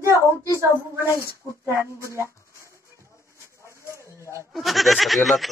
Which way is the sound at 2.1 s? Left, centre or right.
Right.